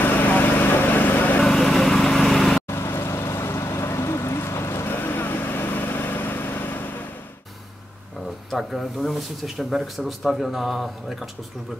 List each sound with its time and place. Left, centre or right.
0.0 s vehicle: left
1.4 s lawn mower: centre
2.7 s vehicle: left
4.8 s vehicle: left
8.5 s speech: centre